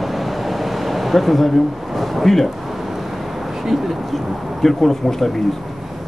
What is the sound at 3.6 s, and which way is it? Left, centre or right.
Speech, centre.